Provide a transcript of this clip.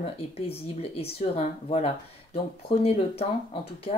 Et paisible et serein, voilà. Donc prenez le temps, en tout cas.